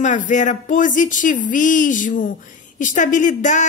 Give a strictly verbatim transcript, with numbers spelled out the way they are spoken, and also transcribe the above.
Primavera, positivismo, estabilidade.